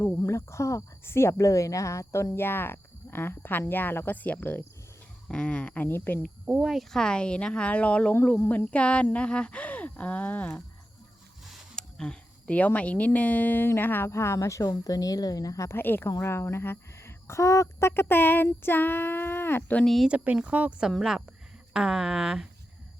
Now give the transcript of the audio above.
ลุมแล้วก็เสียบเลยนะคะ ต้นหญ้าอ่ะพันหญ้าแล้วก็เสียบเลย อันนี้เป็นกล้วยไข่นะคะ รอลงหลุมเหมือนกันนะคะ เดี๋ยวมาอีกนิดนึงนะคะ พามาชมตัวนี้เลยนะคะ พระเอกของเรานะคะ คอกตั๊กแตนจ้า ตัวนี้จะเป็นคอกสำหรับ